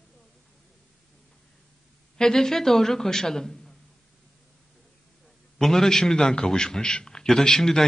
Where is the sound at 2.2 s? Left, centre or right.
Centre.